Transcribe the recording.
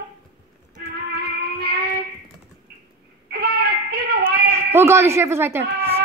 Come on, let's do the YMCA. Oh god, the sheriff is right there.